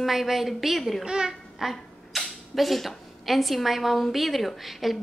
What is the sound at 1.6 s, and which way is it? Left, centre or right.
Speech, centre.